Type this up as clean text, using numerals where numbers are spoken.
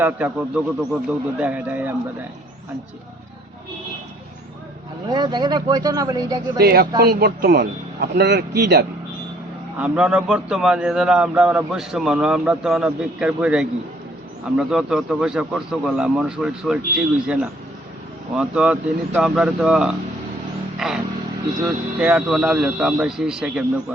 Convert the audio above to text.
কত কত কত কত দেখায় দেখায় আমরা দেয় আনছি। তো এখন বর্তমান আপনারা কি দাবি? আমরা না বর্তমান যে আমরা বৈশ্য মানুষ, আমরা তো না ভিক্ষার বৈরাগী, আমরা তো অত অত পয়সা খরচ করলাম, মনে শরীর শরীর ঠিক হয়েছে না। অত তিনি তো আমরা তো কিছু টেয়া টোয়া না দিলে তো আমরা সেই কেমনে।